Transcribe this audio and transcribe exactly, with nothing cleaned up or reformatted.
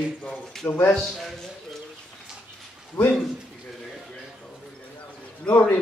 The West Wind. Nori.